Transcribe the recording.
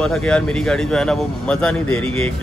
था कि यार मेरी गाड़ी जो है ना वो मज़ा नहीं दे रही है। एक।